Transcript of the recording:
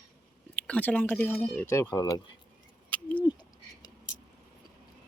কাঁচা লঙ্কা দিয়ে খাবো। এটাই ভালো লাগবে।